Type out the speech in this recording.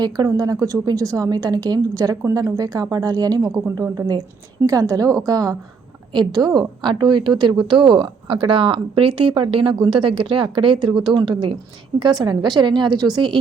ఎక్కడ ఉందో నాకు చూపించు స్వామి, తనకేం జరగకుండా నువ్వే కాపాడాలి అని మొక్కుకుంటూ ఉంటుంది. ఇంకా అంతలో ఒక ఎద్దు అటు ఇటు తిరుగుతూ అక్కడ ప్రీతి పడిన గుంత దగ్గరే అక్కడే తిరుగుతూ ఉంటుంది. ఇంకా సడన్గా శరణ్య అది చూసి.